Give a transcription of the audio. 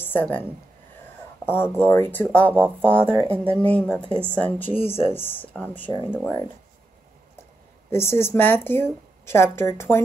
7. All glory to Abba Father in the name of his Son Jesus. I'm sharing the word. This is Matthew chapter 20.